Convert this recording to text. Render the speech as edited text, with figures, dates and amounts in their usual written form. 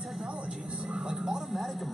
Technologies like automatic.